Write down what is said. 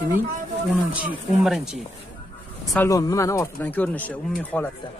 2010 11-yil. Salonni mana ortidan ko'rinishi umumiy holatda.